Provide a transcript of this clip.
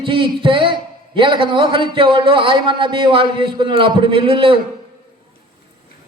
ఇస్తే వీళ్ళకి నూకలు ఇచ్చేవాళ్ళు, ఆయమన్న బియ్యం వాళ్ళు తీసుకునే వాళ్ళు. అప్పుడు మిల్లులు లేవు.